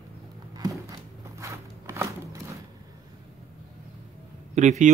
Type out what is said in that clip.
Review.